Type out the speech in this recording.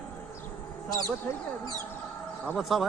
साबत है क्या अभी? साबत सब है।